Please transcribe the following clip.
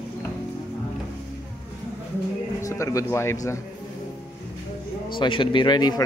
Super good vibes. So I should be ready for